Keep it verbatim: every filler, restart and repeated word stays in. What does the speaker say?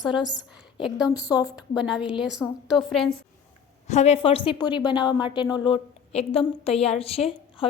સરસ એકદમ સોફ્ટ બનાવી લેશું. તો ફ્રેન્ડ્સ, હવે ફરસી પૂરી બનાવવા માટેનો લોટ એકદમ તૈયાર છે. હવે.